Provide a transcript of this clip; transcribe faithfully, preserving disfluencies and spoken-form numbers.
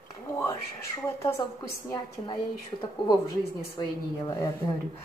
Боже, что это за вкуснятина, я еще такого в жизни своей не ела. Я говорю.